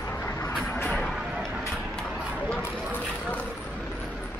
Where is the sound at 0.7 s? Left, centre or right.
Centre.